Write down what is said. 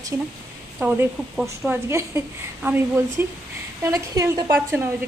না, তা ওদের খুব কষ্ট আজকে। আমি বলছি কেননা খেলতে পারছে না ওই যে।